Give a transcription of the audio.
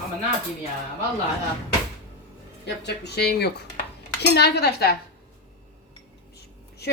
Ama ne yapayım ya? Vallahi ya. Yapacak bir şeyim yok. Şimdi arkadaşlar.